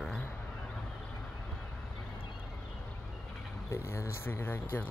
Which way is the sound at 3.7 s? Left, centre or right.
Left.